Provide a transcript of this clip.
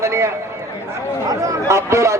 Abdul.